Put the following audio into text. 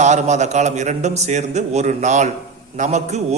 6 மாத காலம் இரண்டும் சேர்ந்து ஒரு நாள். நமக்கு.